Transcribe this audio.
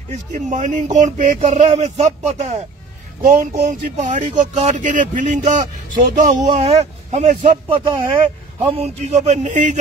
इसकी माइनिंग कौन पे कर रहा है, हमें सब पता है। कौन कौन सी पहाड़ी को काट के ये फिलिंग का सौदा हुआ है, हमें सब पता है। हम उन चीजों पे नहीं।